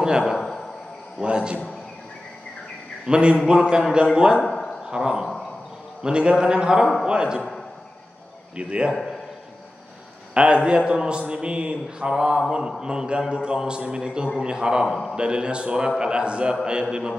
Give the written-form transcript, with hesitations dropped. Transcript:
Apa? Wajib. Menimbulkan gangguan haram. Meninggalkan yang haram wajib. Gitu ya. Adhiyatul muslimin haramun, mengganggu kaum muslimin itu hukumnya haram. Dalilnya surat Al-Ahzab ayat 50.